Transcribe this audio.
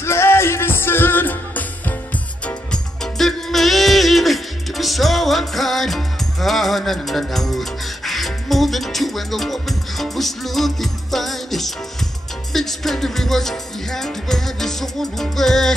Lady said, didn't mean to be so unkind. Oh, no, no, no, no. More than two, and the woman was looking fine. Yes. Big spender he was, he had to have his own way.